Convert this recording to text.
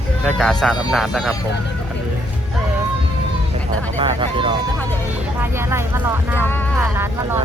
ในกาศาสตร์อำนาจนะครับผม อันนี้ เป็นของมากครับพี่น้อง พายายไล่มาเลาะน้ำพาร้านมาเลาะ